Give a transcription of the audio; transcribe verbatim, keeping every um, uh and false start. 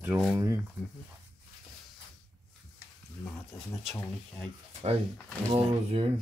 Tony. Mad, isn't it, Tony? Hey, Hey, I'm always doing.